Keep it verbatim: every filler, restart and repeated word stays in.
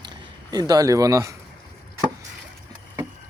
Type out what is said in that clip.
І далі вона.